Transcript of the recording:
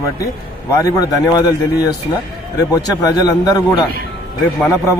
కాబట్టి వారికి కూడా ధన్యవాదాలు తెలియజేస్తున్నా. రేపు వచ్చే ప్రజలందరూ కూడా రేపు మన ప్రభుత్వం.